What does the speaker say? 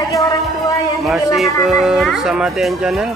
Masih bersama TN Channel.